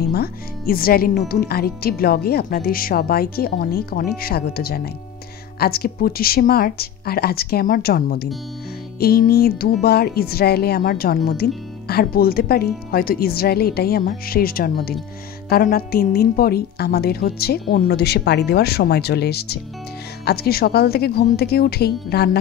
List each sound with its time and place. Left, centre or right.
0.0 s speech: left